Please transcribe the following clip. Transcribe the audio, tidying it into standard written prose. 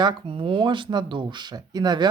Як можна довше. І нав'язувати.